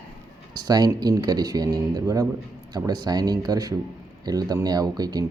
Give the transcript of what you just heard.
Sign in કરીશું એની અંદર, બરાબર? આપણે સાઇન ઇન કરીશું એટલે તમને આવું કંઈક.